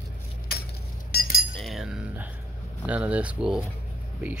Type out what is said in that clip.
And none of this will be